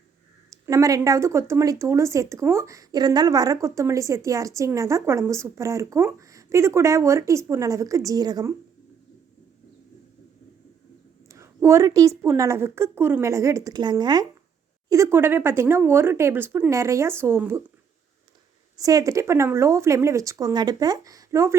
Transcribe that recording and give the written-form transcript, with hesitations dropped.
நம்ம ரெண்டாவது கொத்தமல்லி தூளும் சேர்த்துக்குவோம். இருந்தாலும் வர கொத்தமல்லி சேர்த்து அரைச்சிங்கன்னா தான் குழம்பு சூப்பராக இருக்கும். இது கூட 1 டீஸ்பூன் அளவுக்கு ஜீரகம், 1 டீஸ்பூன் அளவுக்கு குருமிளகு எடுத்துக்கலாங்க. இது கூடவே பார்த்திங்கன்னா 1 டேபிள் ஸ்பூன் நிறையா சோம்பு சேர்த்துட்டு இப்போ நம்ம லோ ஃப்ளேமில் வச்சுக்கோங்க அடுப்பை. லோ